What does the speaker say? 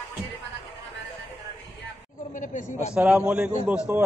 अस्सलाम वालेकुम दोस्तों।